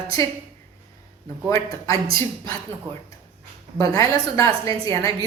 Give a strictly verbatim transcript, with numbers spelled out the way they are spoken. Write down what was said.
छे, नको वाटतं, अजिबात नको वाटतं बघायला सुद्धा असल्यांची यांना.